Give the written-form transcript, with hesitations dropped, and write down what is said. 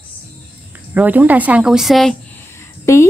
Rồi chúng ta sang câu C. Tí.